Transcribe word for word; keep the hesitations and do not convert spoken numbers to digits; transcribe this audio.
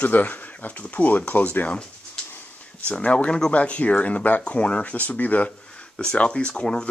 After the, after the pool had closed down. So now we're gonna go back here in the back corner. This would be the, the southeast corner of the